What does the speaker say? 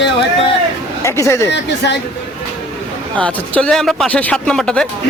হয়তো একই সাইজে। একই সাইজ। আচ্ছা, চলে যাই আমরা পাশে 7 নম্বরটাতে।